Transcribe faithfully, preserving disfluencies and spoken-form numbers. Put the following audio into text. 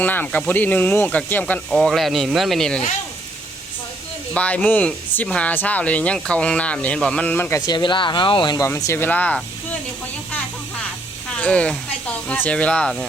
น้ำกับพอดีหนึ่งโมงกับเกี่ยมกันออกแล้วนี่เหมือนไม่นี่เลยนี่ บ่ายโมงสิบห้าเช้าเลยยังเข้าห้องน้ำนี่เห็นบ่มันมันก็เสียเวลาเฮาเห็นบ่มันเสียเวลา คืนนี้คนยังพาสัมผัส เออ ไปต่อ มันเสียเวลาเนี่ย